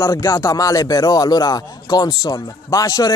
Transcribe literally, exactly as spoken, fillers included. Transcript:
Allargata male però, allora Conson, Bacio.